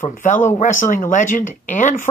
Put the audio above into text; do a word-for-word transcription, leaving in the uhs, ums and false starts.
From fellow wrestling legend and friend.